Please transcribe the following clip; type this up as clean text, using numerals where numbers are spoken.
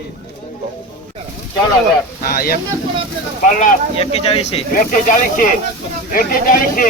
4000. हा, एक. 50. 4100. 4100, 4100.